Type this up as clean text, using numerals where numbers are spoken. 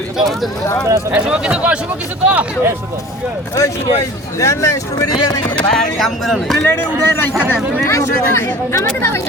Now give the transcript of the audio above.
শুভ কিছু কর, শুভ কিছু কর। প্লেটে উঠাই রাইখা দেন, প্লেটে উঠাই রাইখা দেন। আমাকে দাও।